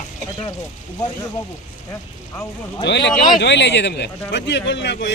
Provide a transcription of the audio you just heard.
1800. જોઈ લે, કેવલ જોઈ લેજે તમને. બધી ખોલી નાખો.